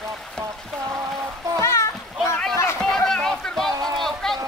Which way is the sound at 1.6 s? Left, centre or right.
Left.